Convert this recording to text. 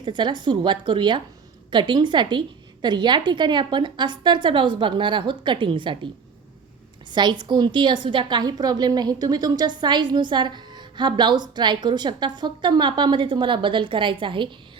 तर चला सुरुवात करूया कटिंगसाठी. तर या ठिकाणी आपण अस्तरचा ब्लाऊज बघणार आहोत कटिंगसाठी. साईज कोणतीही असू द्या, काही प्रॉब्लेम नाही. तुम्ही तुमच्या साईजनुसार हा ब्लाऊज ट्राय करू शकता. फक्त मापामध्ये तुम्हाला बदल करायचा आहे.